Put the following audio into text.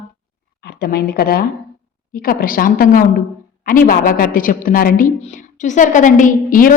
అర్థమైంది కదా? ఇక ప్రశాంతంగా ఉండు అని బాబాగారితే చెప్తున్నారండి. చూశారు కదండి, ఈ.